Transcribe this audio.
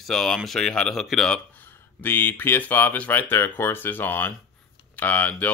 So I'm gonna show you how to hook it up. The PS5 is right there, of course, is on. The